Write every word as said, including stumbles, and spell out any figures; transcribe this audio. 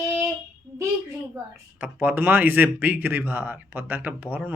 A big river. তা Padma is a big river. Padma একটা বড়।